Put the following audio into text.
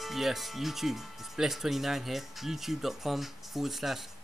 Yes, YouTube. It's Blessed29 here. youtube.com/